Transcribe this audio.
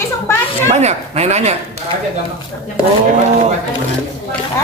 Banyak, nanya-nanya. Oh.